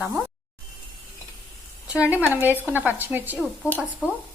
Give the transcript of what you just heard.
చూడండి, మనం వేసుకున్న పచ్చిమిర్చి, ఉప్పు, పసుపు.